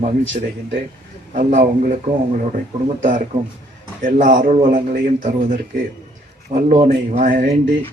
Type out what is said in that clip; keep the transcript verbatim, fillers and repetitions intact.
மகிழ்ச்சி அடைகின்றேன். அல்லாஹ் உங்களுக்கும் உங்களுடைய குடும்பத்தாருக்கும் எல்லா அருள் வளங்களையும் தருவதற்கு வல்லோனை வேண்டி.